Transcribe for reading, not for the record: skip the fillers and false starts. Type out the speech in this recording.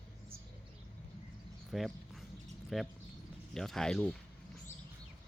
แฟบ แฟบ เดี๋ยวถ่ายรูป